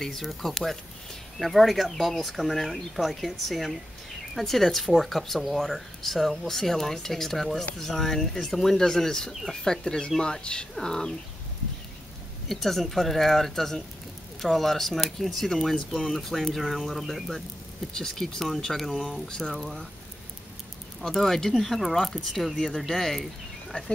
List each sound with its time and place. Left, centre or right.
0.0 s speech: centre
12.4 s speech: centre
17.9 s speech: centre
18.9 s speech: centre
19.2 s speech: centre
21.0 s speech: centre